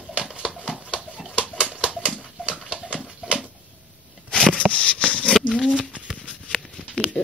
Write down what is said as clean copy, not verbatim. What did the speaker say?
Ну, и